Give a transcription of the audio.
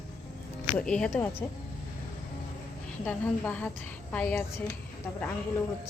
তো এই হাতেও আছে, ডান হাত বাঁ হাত পায়ে আছে, তারপরে আঙ্গুলও হচ্ছে।